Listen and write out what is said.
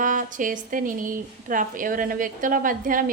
చేస్తే నేను ఈ ఎవరైనా వ్యక్తుల మధ్యన.